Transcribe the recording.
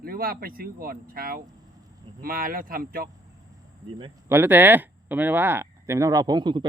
หรือว่าไปซื้อก่อนเช้า มาแล้วทำจ็อก ดีไหม ก็แล้วแต่ก็ไม่ได้ว่า แต่ไม่ต้องรอผมคุณไป